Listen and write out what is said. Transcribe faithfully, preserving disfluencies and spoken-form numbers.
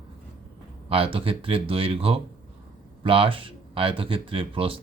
আয়তক্ষেত্রের দৈর্ঘ্য প্লাস আয়তক্ষেত্রের প্রস্থ।